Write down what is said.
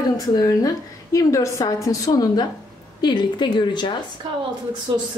Ayrıntılarını 24 saatin sonunda birlikte göreceğiz. Kahvaltılık sos.